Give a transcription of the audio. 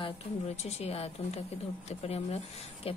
আয়তন রয়েছে সেই আয়তনটাকে ধরতে পারি আমরা।